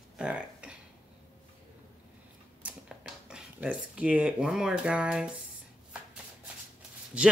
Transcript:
All right. Let's get one more, guys.